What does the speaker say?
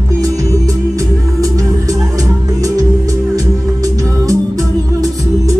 Nobody will see.